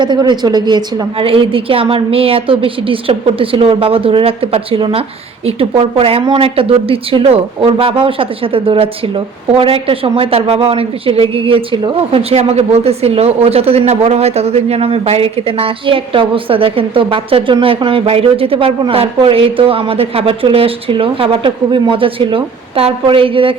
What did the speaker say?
করে চলে গিয়েছিলাম। আর এইদিকে আমার মেয়ে এত বেশি ডিস্টার্ব করতেছিল, ওর বাবা ধরে রাখতে পারছিল না। একটু পর পর এমন একটা দৌড় দিচ্ছিল, ওর বাবাও সাথে সাথে দৌড়াচ্ছিল। পরে একটা সময় তার বাবা অনেক বেশি রেগে গিয়েছিল। তখন সে আমাকে বলতেছিল, ও যতদিন না বড় হয় ততদিন যেন আমি বাইরে খেতে না আসি। একটা অবস্থা দেখেন তো, বাচ্চার জন্য এখন আমি বাইরেও যেতে পারবো না। তারপর এই তো আমাদের খাবার চলে আসছিল, খাবারটা খুবই মজা ছিল। তারপরে এই যে।